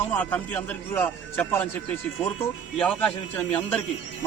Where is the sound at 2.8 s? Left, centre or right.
Centre.